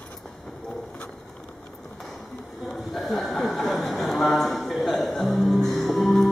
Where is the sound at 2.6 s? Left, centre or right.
Centre.